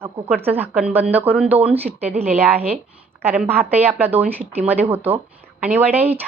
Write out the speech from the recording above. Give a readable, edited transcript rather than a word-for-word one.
कुकरचं झाकण बंद करून 2 शिट्टे दिलेल्या आहे, कारण भातही आपला 2 शिट्टीमध्ये होतो आणि वड्याही.